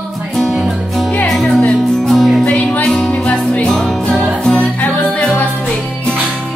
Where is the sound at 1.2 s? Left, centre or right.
Centre.